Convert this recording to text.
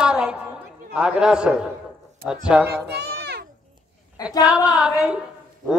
आ रही थी। आगरा से। अच्छा। इटावा आ गई।